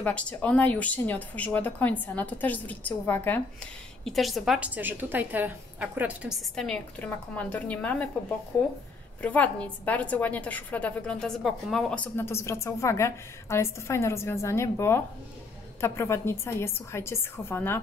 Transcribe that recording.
Zobaczcie, ona już się nie otworzyła do końca. Na to też zwróćcie uwagę. I też zobaczcie, że tutaj akurat w tym systemie, który ma Komandor, nie mamy po boku prowadnic. Bardzo ładnie ta szuflada wygląda z boku. Mało osób na to zwraca uwagę, ale jest to fajne rozwiązanie, bo ta prowadnica jest, słuchajcie, schowana